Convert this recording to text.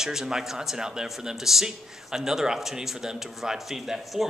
And my content out there for them to see. Another opportunity for them to provide feedback for